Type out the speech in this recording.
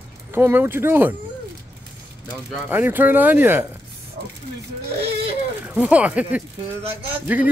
Come on, man, what you doing? Don't drop I ain't even turned it on yet. Come on. You can.